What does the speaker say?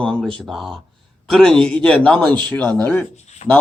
것이다. 그러니 이제 남은 시간을